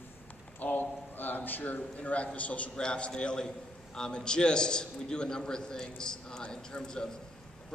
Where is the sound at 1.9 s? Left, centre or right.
Left.